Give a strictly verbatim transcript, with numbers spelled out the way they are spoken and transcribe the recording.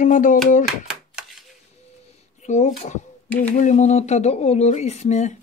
Da olur. Soğuk buzlu limonata da olur ismi.